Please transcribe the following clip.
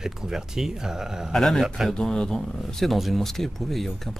Être converti À la Mecque, c'est dans une mosquée, vous pouvez, il n'y a aucun.